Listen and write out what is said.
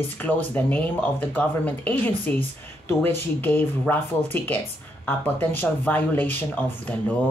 Disclose the name of the government agencies to which he gave raffle tickets, a potential violation of the law.